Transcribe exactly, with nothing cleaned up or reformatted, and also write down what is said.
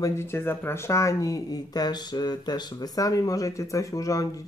Będziecie zapraszani i też, też wy sami możecie coś urządzić.